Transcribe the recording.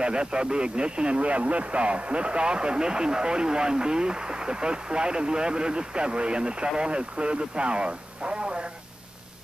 Have SRB ignition and we have liftoff. Liftoff of mission 41D, the first flight of the orbiter Discovery, and the shuttle has cleared the tower.